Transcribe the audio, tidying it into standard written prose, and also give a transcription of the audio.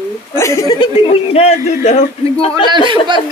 Demonyado daw. Nag-uulan na pag.